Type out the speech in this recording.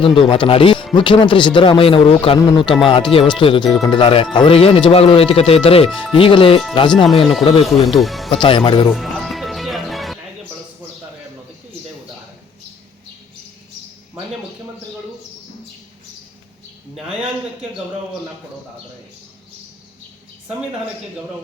ಮಾತನಾಡಿ, ಮುಖ್ಯಮಂತ್ರಿ ಸಿದ್ದರಾಮಯ್ಯನವರು ಕಾನೂನನ್ನು ತಮ್ಮ ಆಟಿಕೆಯ ವಸ್ತು ಎಂದು ತಿಳಿದುಕೊಂಡಿದ್ದಾರೆ. ಅವರಿಗೆ ನಿಜವಾಗಲೂ ನೈತಿಕತೆ ಇದ್ದರೆ ಈಗಲೇ ರಾಜೀನಾಮೆಯನ್ನು ಕೊಡಬೇಕು ಎಂದು ಒತ್ತಾಯ ಮಾಡಿದರು. ಸ್ವಾತಂತ್ರ್ಯಕ್ಕೆ ಅದನ್ನು ಹೇಗೆ ಬಳಸ್ಕೊಳ್ತಾರೆ ಅನ್ನೋದಕ್ಕೆ ಇದೇ ಉದಾಹರಣೆ. ಮಾನ್ಯ ಮುಖ್ಯಮಂತ್ರಿಗಳು ನ್ಯಾಯಾಂಗಕ್ಕೆ ಗೌರವವನ್ನು ಕೊಡೋದಾದರೆ, ಸಂವಿಧಾನಕ್ಕೆ ಗೌರವ.